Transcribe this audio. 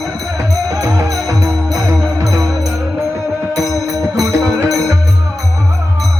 दुसरे.